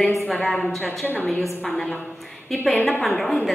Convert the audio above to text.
வர ஆரம்பிச்சாச்சு, நம்ம யூஸ் பண்ணலாம். இப்போ என்ன பண்ணுறோம், இந்த